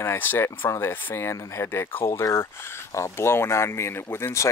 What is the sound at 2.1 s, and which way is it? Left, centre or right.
Speech, left.